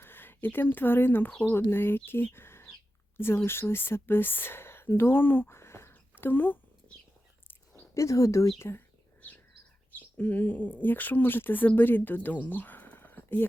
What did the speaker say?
І тим тваринам холодно, які залишилися без дому. Тому підгодуйте. Якщо можете, заберіть додому.